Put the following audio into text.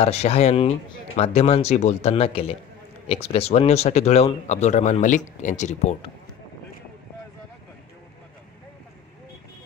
शहा यांनी माध्यमांशी बोलताना केले. एक्सप्रेस वन न्यूजसाठी धुळ्याहून अब्दुल रहमान मलिक यांची रिपोर्ट.